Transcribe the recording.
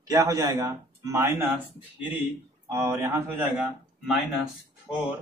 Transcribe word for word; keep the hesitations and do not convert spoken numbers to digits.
क्या हो जाएगा माइनस थ्री और यहाँ से हो जाएगा माइनस फोर।